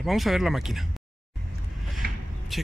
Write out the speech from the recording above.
Vamos a ver la máquina.